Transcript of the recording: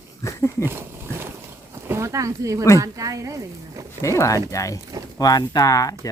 หมอตั้งชื่อให้เพิ่นหวานใจได้เลยนะ เฮ้ยหวานใจหวานตา